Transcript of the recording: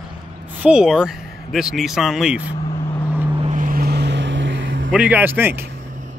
for this Nissan Leaf. What do you guys think?